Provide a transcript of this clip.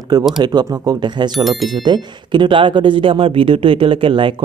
কৰিব, সেইটো আপোনালোকক দেখাইছোঁ অলপ পিছতে। কিন্তু তাৰ আগতে যদি আমাৰ ভিডিঅ'টো এতিয়ালৈকে লাইক